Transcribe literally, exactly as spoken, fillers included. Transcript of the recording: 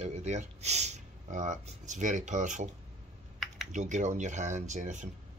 Out of there. Uh, it's very powerful. Don't get it on your hands, anything.